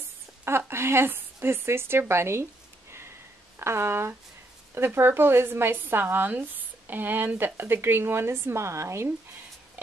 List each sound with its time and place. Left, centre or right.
0.5 s speech: right
3.5 s speech: right